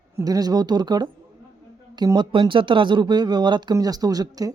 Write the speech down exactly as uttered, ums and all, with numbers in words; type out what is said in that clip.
दिनेश भाऊ तोरकड. किंमत पंच्याहत्तर हजार रुपये, व्यवहारात कमी जास्त होऊ शकते.